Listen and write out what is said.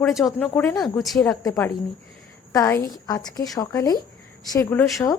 করে যত্ন করে না গুছিয়ে রাখতে পারিনি, তাই আজকে সকালেই সেগুলো সব।